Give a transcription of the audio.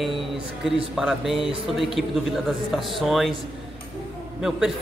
Cris, parabéns, toda a equipe do Vila das Estações. Meu, perfeito.